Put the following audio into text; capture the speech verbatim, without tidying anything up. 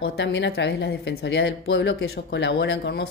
O también a través de las Defensorías del Pueblo, que ellos colaboran con nosotros.